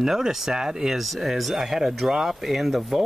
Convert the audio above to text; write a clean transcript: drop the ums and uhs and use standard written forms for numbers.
Notice that is I had a drop in the